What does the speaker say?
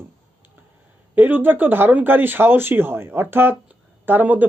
এই রুদ্রাক্ষ ধারণকারী সাহসী হয়, অর্থাৎ তার মধ্যে